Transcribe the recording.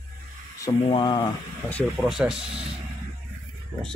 Semua hasil proses.